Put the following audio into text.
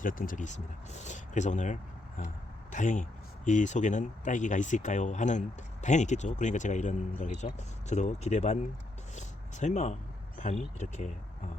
드렸던 적이 있습니다. 그래서 오늘 다행히 이 속에는 딸기가 있을까요? 하는, 당연히 있겠죠. 그러니까 제가 이런 거겠죠. 저도 기대 반 설마 반 이렇게.